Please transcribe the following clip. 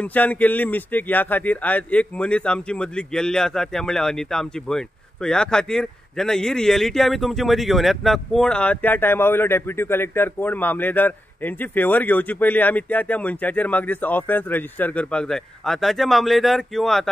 मनशान केल्ली मिस्टेक ह्या खातीर आयज एक मनीस आमची मदली गेल्ले आसा, ते म्हणल्यार अनिता आमची भयण. सो ह्या खातीर जेन्ना ही रियलिटी आमी तुमचे मदीं घेवन येतना कोण त्या टायमा वयलो डेप्युटी कलेक्टर, कोण मामलेदार हेंची फेवर घेवची पयलीं आमी त्या त्या मनशाचेर म्हाका दिसता ऑफेन्स रजिस्टर करपाक जाय. आतांचे मामलेदार किंवा आतां.